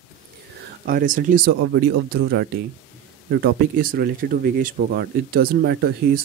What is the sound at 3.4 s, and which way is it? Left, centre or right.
Speech, right.